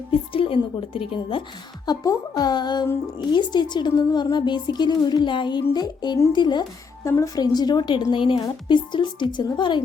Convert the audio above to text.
Pistil എന്ന് കൊടുത്തിരിക്കുന്നത്. അപ്പോൾ ഈ സ്റ്റിച്ച് ഇടുന്നതെന്ന് പറഞ്ഞാൽ ബേസിക്കലി ഒരു ലൈനിന്റെ എൻഡിൽ നമ്മൾ ഫ്രഞ്ച് not ഇടുന്നതിനെയാണ് pistol stitch എന്ന് പറയുന്നത്.